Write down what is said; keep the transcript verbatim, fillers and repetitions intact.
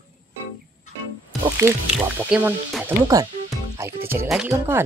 Oke, dua Pokemon kita temukan. Ayo kita cari lagi kawan-kawan.